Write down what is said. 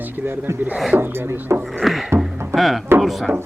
Eskilerden birisinin seccadesini almak. He, bulursan.